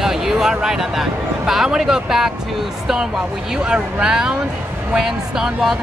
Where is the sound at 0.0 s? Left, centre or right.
Centre.